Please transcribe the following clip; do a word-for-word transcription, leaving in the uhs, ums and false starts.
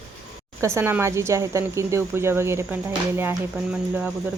कसं ना माझी जी आहे आणखीन देवपूजा वगैरे पण राहिलेली आहे, पण म्हणलं अगोदर.